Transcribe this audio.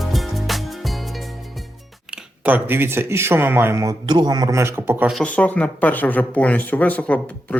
Так, дивіться, і що ми маємо? Друга мормишка поки що сохне, перша вже повністю висохла.